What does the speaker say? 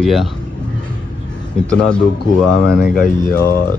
गया, इतना दुख हुआ। मैंने कहा यार।